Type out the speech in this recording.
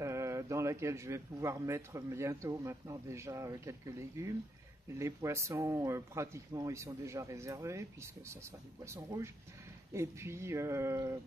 Dans laquelle je vais pouvoir mettre bientôt maintenant déjà quelques légumes. Les poissons, pratiquement, ils sont déjà réservés puisque ça sera des poissons rouges. Et puis,